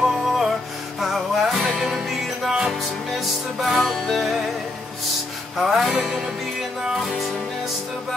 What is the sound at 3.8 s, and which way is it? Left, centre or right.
Music, centre.